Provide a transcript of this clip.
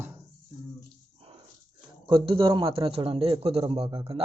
కొద్ది దూరం మాత్రమే చూడండి, ఎక్కువ దూరం బాగాకుండా.